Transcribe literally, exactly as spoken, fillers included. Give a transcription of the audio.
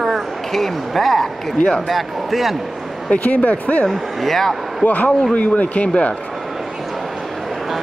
Came back. It Yeah. came back thin. It came back thin? Yeah. Well, how old were you when it came back?